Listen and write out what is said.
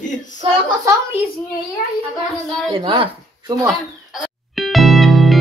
Coloca só um mizinho aí. Agora na hora Deixa eu mostrar.